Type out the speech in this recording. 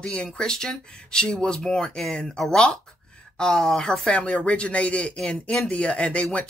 Chaldean Christian. She was born in Iraq. Her family originated in India, and they went